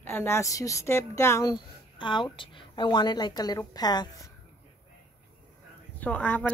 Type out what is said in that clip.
And as you step down out, I wanted like a little path. So I have a